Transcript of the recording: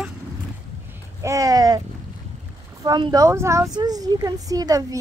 From those houses, you can see the view.